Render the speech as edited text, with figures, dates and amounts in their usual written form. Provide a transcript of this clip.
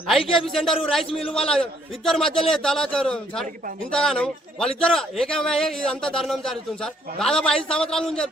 IKP centre rice mill వాళ్ళ ఇద్దరు మధ్యలో తలాచారు సార్. ఇంతగానో వాళ్ళిద్దరు ఏకమయ్యే ఇదంతా ధర్నం జరుగుతుంది సార్. దాదాపు 5 సంవత్సరాల నుంచి.